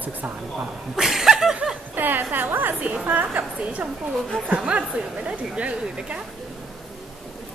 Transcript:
ศึกษาหรือเปล่า แต่ว่าสีฟ้ากับสีชมพูก็สามารถสื่อไปได้ถึงอย่างอื่นนะคะ